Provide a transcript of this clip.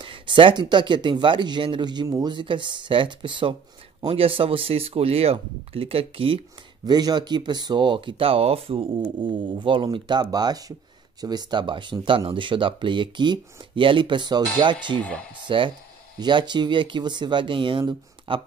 Certo? Então aqui tem vários gêneros de músicas, certo, pessoal? Onde é só você escolher, ó. Clica aqui. Vejam aqui, pessoal, que tá off, o volume tá baixo. Deixa eu ver se tá baixo. Não tá não, deixa eu dar play aqui. E ali, pessoal, já ativa, certo? Já ativa e aqui você vai ganhando a